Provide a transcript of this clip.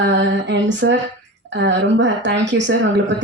And sir, ரொம்ப thank you sir. உங்களை பற்றி.